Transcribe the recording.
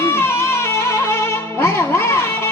வாயா வாயா.